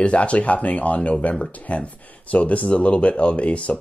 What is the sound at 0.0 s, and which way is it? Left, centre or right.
Speech, left.